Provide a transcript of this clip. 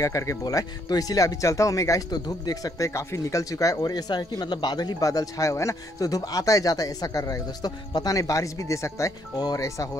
करके बोला है, तो इसीलिए अभी चलता हूँ मैं गाइस। तो धूप देख सकते हैं काफ़ी निकल चुका है और ऐसा है कि मतलब बादल ही बादल छाया हुआ है ना, तो धूप आता है जाता है ऐसा कर रहा है दोस्तों, पता नहीं बारिश भी दे सकता है और ऐसा हो।